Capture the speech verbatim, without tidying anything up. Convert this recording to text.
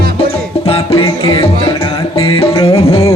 পাপীকে তরাতে প্রভু।